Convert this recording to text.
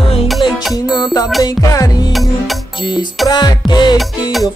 Em leite não tá bem carinho. Diz pra que que eu